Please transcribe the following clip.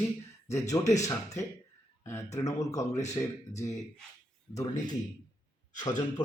যে জোটের স্বার্থে তৃণমূল কংগ্রেসের যে দুর্নীতি স্বজন।